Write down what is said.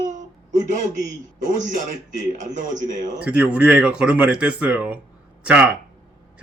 우도기 넘어지지 않을지 안 넘어지네요. 드디어 우리 애가 걸음마를 뗐어요. 자.